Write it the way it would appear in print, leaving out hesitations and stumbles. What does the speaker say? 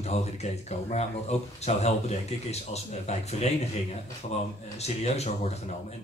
Hoog in de keten komen. Maar wat ook zou helpen, denk ik, is als wijkverenigingen gewoon serieuzer worden genomen. En